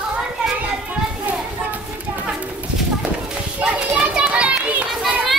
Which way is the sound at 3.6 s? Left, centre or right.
Right.